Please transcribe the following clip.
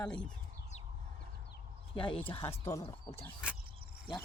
Alayım. Ya iyice hasta olurum Gülcan. Ya.